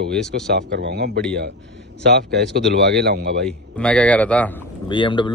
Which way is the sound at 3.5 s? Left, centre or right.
Centre.